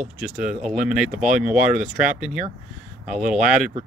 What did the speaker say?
just to eliminate the volume of water that's trapped in here. A little added